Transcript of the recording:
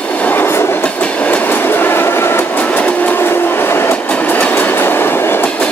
(no speech)